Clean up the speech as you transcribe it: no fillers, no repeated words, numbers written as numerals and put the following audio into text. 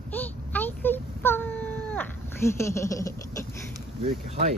아이고 이뻐. 왜 이렇게 하얘?